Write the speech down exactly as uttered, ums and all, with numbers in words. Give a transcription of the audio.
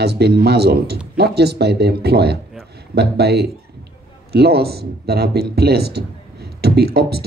Has been muzzled, not just by the employer, Yeah. but by laws that have been placed to be obstacles.